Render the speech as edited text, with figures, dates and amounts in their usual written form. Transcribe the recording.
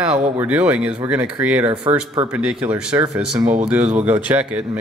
Now what we're doing is we're going to create our first perpendicular surface, and what we'll do is we'll go check it and